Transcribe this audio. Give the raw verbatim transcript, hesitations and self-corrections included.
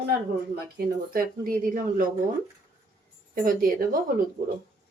আর হলুদ মাখিয়ে নেবো। তো এখন দিয়ে দিলাম লবণ, এবার দিয়ে দেবো হলুদ গুঁড়ো।